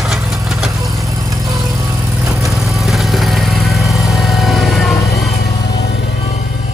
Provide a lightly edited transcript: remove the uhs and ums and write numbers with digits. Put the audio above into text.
(no speech)